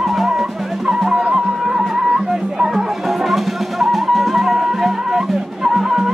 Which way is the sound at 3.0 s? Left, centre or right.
Centre.